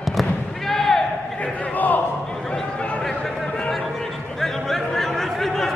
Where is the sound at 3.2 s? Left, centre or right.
Centre.